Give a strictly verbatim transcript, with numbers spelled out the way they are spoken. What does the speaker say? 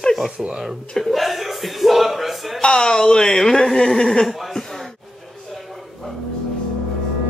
False alarm. Oh, lame.